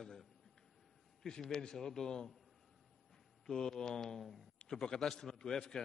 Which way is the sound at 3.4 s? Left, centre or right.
Centre.